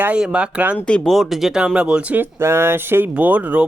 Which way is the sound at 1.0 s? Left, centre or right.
Centre.